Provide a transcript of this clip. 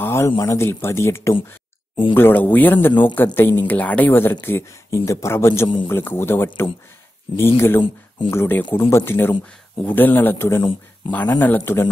ஆழ் மனதில் பதியட்டும். உங்களோட உயர்ந்த நோக்கத்தை நீங்கள் அடைவதற்கு இந்த பிரபஞ்சம் உங்களுக்கு உதவட்டும். நீங்களும் உங்களுடைய குடும்பத்தினரும் உடல் நலத்துடனும் மனநலத்துடனும்.